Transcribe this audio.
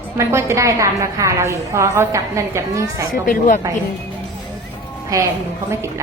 มันก็จะได้ตามราคาเราอยู่พอเขาจับนั่นจับนี่ใส่ ซื้อไปลวกกิน แพงอยู่เขาไม่ติด